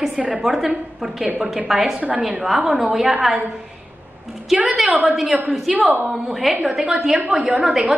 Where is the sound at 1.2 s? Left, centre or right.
Right.